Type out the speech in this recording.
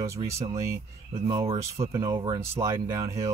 Recently with mowers flipping over and sliding downhill.